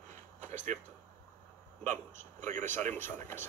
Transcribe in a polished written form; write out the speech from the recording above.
Es cierto. Vamos, regresaremos a la casa.